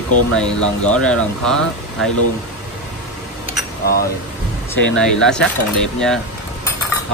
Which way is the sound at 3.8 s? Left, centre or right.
Left.